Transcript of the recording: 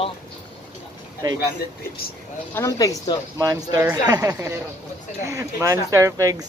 Pegs. Anong pegs to? Monster. Monster pegs.